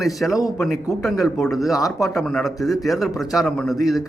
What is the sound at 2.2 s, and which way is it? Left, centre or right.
A man's voice, centre.